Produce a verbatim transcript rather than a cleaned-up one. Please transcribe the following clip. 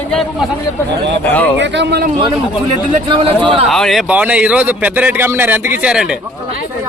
అవును, ఏ బాగున్నాయి. ఈ రోజు పెద్ద రేటుకి అమ్మినారు. ఎంతకి ఇచ్చారండి?